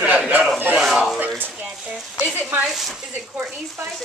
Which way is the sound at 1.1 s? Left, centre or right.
Right.